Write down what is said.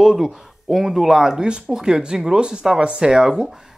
Todo ondulado. Isso porque o desengrosso estava cego.